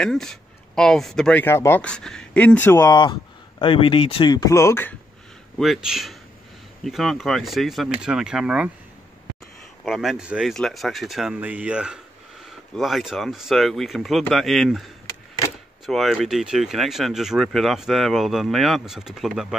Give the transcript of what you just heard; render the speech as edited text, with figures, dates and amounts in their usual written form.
End of the breakout box into our OBD2 plug, which you can't quite see, so let me turn the camera on. What I meant to say is let's actually turn the light on so we can plug that in to our OBD2 connection and just rip it off there. Well done, Leon. Let's have to plug that back.